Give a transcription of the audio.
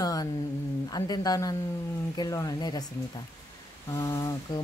안 된다는 결론을 내렸습니다. 그